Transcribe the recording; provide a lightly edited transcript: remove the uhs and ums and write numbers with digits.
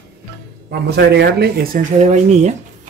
Vamos a agregarle esencia de vainilla.